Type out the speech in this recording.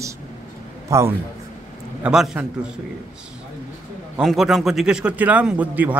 Found, aversion to sweets. অঙ্ক টঙ্ক জিজ্ঞেস করছিলাম, বুদ্ধি ভালো।